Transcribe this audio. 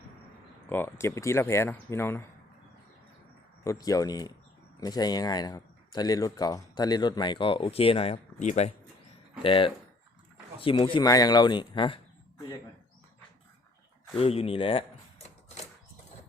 ก็เก็บไปทีละแผลเนาะพี่น้องเนาะ รถเกี่ยวนี่ไม่ใช่ง่ายๆนะครับ ถ้าเล่นรถเก่า ถ้าเล่นรถใหม่ก็โอเคหน่อยครับ ดีไป แต่ขี้หมูขี้หมาอย่างเรานี่ฮะ เอออยู่นี่แหละ